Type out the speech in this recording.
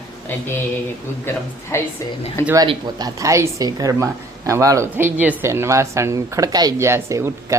એટલે દૂધ ગરમ થાય છે અને હંજવારી પોતા થાય છે ઘરમાં. વાળો થઈ જશે અને વાસણ ખડકાઈ ગયા છે ઉટકા.